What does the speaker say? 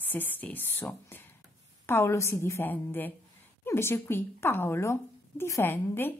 se stesso. Paolo si difende. Invece qui Paolo difende.